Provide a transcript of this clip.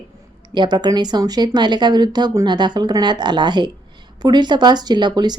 या प्रकरणी संशयित मालकाविरुद्ध गुन्हा दाखल करण्यात आला आहे. पुढील तपास जिल्हा पोलीस.